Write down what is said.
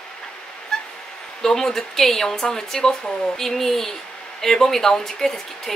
너무 늦게 이 영상을 찍어서 이미 앨범이 나온 지 꽤